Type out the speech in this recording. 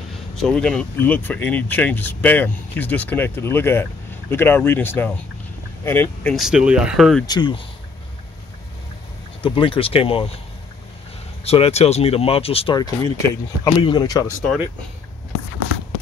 So we're gonna look for any changes. Bam, he's disconnected. Look at that. Look at our readings now. And then instantly I heard too, the blinkers came on. So that tells me the module started communicating. I'm even gonna try to start it.